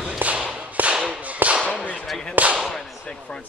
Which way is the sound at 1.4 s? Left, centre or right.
Right.